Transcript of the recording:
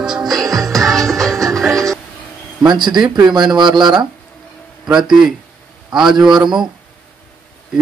మంచిది ప్రియమైన వారులారా, ప్రతి ఆదివారము.